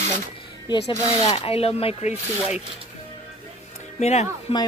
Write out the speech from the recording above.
Y él se pone la I love my crazy wife. Mira, my